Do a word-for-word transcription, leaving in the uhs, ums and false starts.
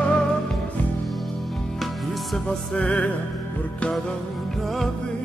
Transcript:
Y se pasea por cada una de